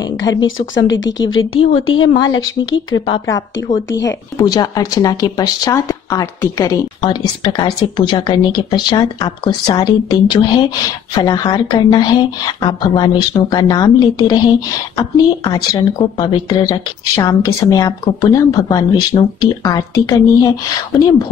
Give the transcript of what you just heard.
घर में सुख समृद्धि की वृद्धि होती है, माँ लक्ष्मी की कृपा प्राप्ति होती है। पूजा अर्चना के पश्चात आरती करें और इस प्रकार से पूजा करने के पश्चात आपको सारे दिन जो है फलाहार करना है। आप भगवान विष्णु का नाम लेते रहें, अपने आचरण को पवित्र रखें। शाम के समय आपको पुनः भगवान विष्णु की आरती करनी है, उन्हें।